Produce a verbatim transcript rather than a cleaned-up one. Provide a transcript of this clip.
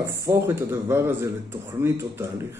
להפוך את הדבר הזה לתוכנית או תהליך.